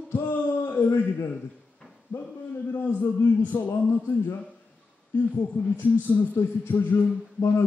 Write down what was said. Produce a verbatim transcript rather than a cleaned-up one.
Ta eve giderdik. Ben böyle biraz da duygusal anlatınca ilkokul üçüncü sınıftaki çocuğun bana